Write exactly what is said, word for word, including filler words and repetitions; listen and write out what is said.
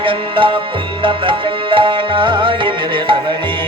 ಗಂಡ ಪುಂಡ ಪ್ರಚಂಡನಾಗಿ ಮೆರೆದವನೇ.